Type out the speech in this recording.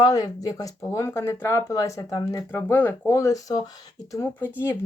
Якась поломка не трапилася, там не пробили колесо і тому подібне.